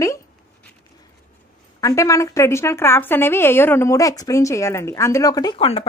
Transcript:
అంటే మనకు traditional crafts అనేవి ఏయో 2-3 ఎక్స్ప్లెయిన్ చేయాలండి. అందులో ఒకటి కొండ.